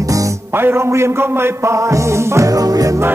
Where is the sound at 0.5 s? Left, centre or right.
Right.